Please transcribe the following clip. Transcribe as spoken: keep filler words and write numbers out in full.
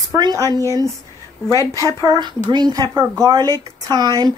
Spring onions, red pepper, green pepper, garlic, thyme.